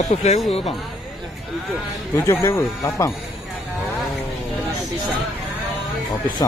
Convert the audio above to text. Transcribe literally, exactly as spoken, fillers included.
Apa flavor bang? Tujuh. Tujuh flavor, lapang. Oh. Termasuk pisang. Oh, pisang.